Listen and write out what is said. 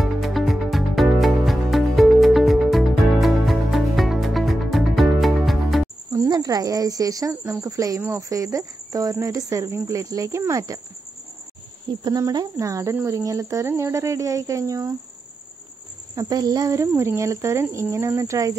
ഒന്ന് ഡ്രൈ ആയ ശേഷം നമുക്ക് ഫ്ലെയിം ഓഫ് ചെയ്ത് തോരനൊരു സെർവിങ് പ്ലേറ്റിലേക്ക് മാറ്റാം. ഇപ്പം നമ്മുടെ നാടൻ മുരിങ്ങയിലത്തോരൻ ഇവിടെ റെഡിയായി കഴിഞ്ഞു. അപ്പോൾ എല്ലാവരും മുരിങ്ങയിലത്തോരൻ ഇങ്ങനെ ഒന്ന് ട്രൈ.